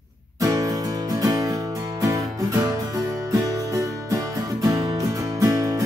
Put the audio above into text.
(no speech)